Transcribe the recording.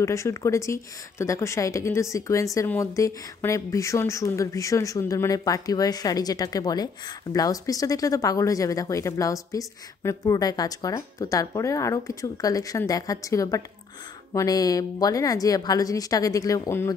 ভিডিওটা শ্যুট করেছি। তো দেখো শাড়িটা কিন্তু সিকোয়েন্সের মধ্যে, মানে ভীষণ সুন্দর, ভীষণ সুন্দর, মানে পার্টি ওয়্যার শাড়ি যেটাকে বলে। ব্লাউজ পিসটা দেখলে তো পাগল হয়ে যাবে। দেখো এটা ব্লাউজ পিস, মানে পুরোটাই কাজ করা। তো তারপরে আরও কিছু কালেকশন দেখাচ্ছিল, বাট মানে বলে না যে ভালো জিনিসটাকে দেখলে অন্য।